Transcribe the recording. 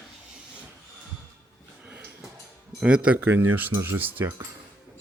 Это, конечно, жестяк.